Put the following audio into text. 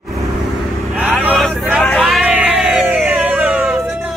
Bagus terbaik.